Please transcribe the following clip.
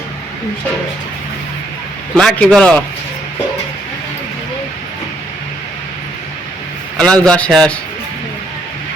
মা কি করো? আনাজ দেওয়া শেষ।